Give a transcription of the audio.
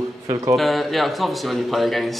for the club? Yeah, because obviously when you play against